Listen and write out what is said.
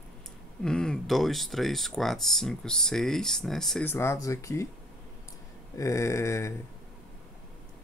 1, 2, 3, 4, 5, 6, né? 6 lados aqui.